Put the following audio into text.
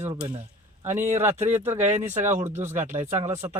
रुपयानं. आणि रात्री तर गायांनी सगळा हुडदूस घातलाय चांगला. 7.